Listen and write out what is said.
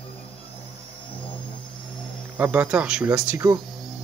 Ah bâtard, je suis l'astico.